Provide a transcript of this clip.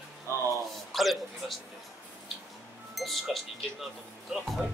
彼も怪我してて、もしかしていけるなと思ったら、帰っ